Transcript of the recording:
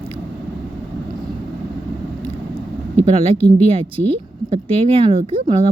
இப்போ நல்லா கிண்டியாச்சு. இப்போ தேவையான அளவுக்கு மிளகா.